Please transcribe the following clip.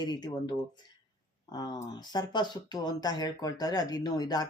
ರೀತಿ ಒಂದು ಸರ್ಪ ಸುತ್ತು ಅಂತ ಹೇಳ್ಕೊಳ್ತಾರೆ, ಅದು ಇನ್ನೂ ಇದಾಗ್ತಾ.